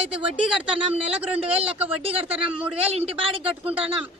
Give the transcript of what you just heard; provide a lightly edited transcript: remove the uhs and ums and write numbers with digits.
అయితే వడ్డీ కడుతున్నాం, నెలకు 2000 లెక్క వడ్డీ కడుతున్నాం, 3000 ఇంటి బాడికి కట్టుకుంటున్నాం.